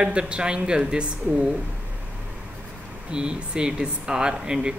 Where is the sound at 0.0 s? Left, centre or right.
Centre.